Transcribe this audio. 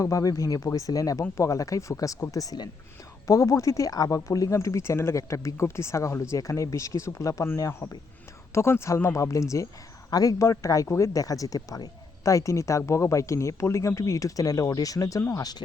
ভাবে ভেঙে পড়েছিলেন এবং পড়ালেখায় ফোকাস করতেছিলেন। পরবর্তীতে আবার পল্লীগ্রাম টিভি চ্যানেলের একটা বিজ্ঞপ্তি ছাড়া হলো যে এখানে বেশ কিছু পোলাপান নেওয়া হবে। তখন সালমা ভাবলেন যে আরেকবার ট্রাই করে দেখা যেতে পারে। তাই তিনি তার বড় ভাইকে নিয়ে পল্লীগ্রাম টিভি ইউটিউব চ্যানেলে অডিশনের জন্য আসলেন।